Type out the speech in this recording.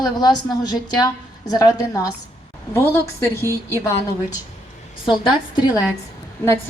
Власного життя заради нас. Волок Сергій Іванович, солдат-стрілець.